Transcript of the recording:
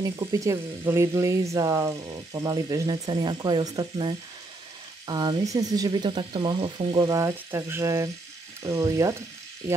Kúpite v Lidli za pomaly bežné ceny, ako aj ostatné. A myslím si, že by to takto mohlo fungovať, takže ja